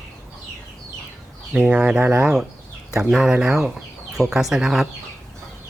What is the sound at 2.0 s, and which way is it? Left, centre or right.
Speech, right.